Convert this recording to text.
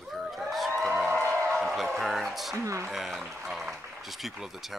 The characters who come in and play parents and just people of the town.